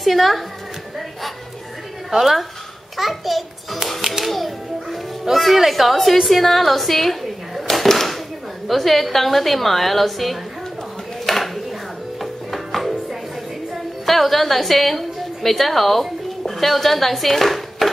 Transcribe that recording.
先啦。好啦。老師，你講書先啦，老師。老師，你凳得啲埋啊，老師。擠好張凳先，未擠好，擠好張凳先。